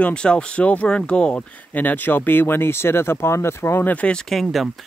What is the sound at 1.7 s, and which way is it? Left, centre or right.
Speech, left.